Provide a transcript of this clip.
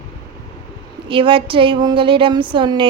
இவற்றை உங்களிடம் சொன்னேன்.